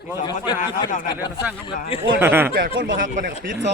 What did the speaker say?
โอ้ย 18 คนบ่ฮักปานใดก็ปิด